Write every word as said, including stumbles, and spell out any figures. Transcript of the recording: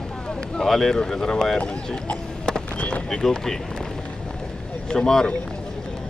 పాలేరు reservoir నుంచి దిగువకి సుమారు.